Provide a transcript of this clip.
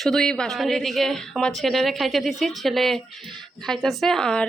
শুধু এই বাসন। এদিকে আমার ছেলেরে খাইতে দিছি, ছেলে খাইতেছে। আর।